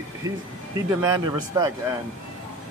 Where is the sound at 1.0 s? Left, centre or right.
Centre.